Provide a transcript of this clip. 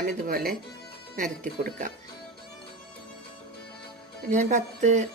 ഇതുപോലെ നിരത്തി കൊടുക്കാം. ഞാൻ 10